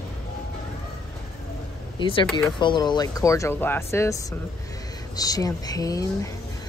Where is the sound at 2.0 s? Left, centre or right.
Centre.